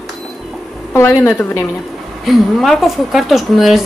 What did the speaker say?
Половину этого времени. Морковку и картошку мы